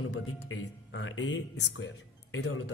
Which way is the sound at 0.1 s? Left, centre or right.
Left.